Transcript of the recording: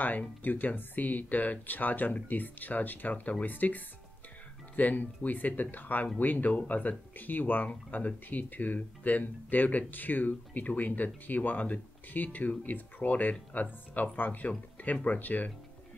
You can see the charge and discharge characteristics. Then we set the time window as a T1 and a T2. Then delta Q between the T1 and the T2 is plotted as a function of the temperature.